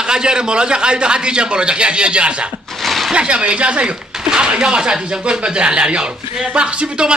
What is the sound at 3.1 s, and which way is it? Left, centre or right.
Speech, right.